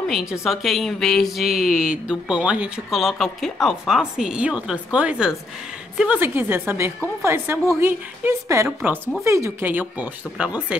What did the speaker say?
Só que aí, em vez do pão, a gente coloca o quê? Alface e outras coisas. Se você quiser saber como faz esse hambúrguer, espera o próximo vídeo, que aí eu posto pra você.